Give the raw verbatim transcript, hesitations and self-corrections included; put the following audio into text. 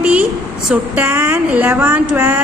So ten, eleven, twelve.